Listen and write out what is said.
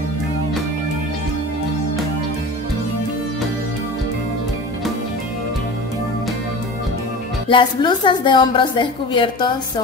Las blusas de hombros descubiertos son